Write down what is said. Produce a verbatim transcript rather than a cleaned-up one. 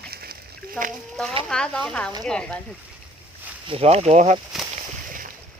ต้องต้องเอาขาสองขาไปของกัน ได้สองตัวครับ